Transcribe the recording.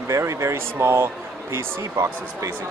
Very, very small PC boxes, basically.